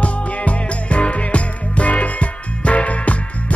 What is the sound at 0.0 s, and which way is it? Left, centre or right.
Music, left.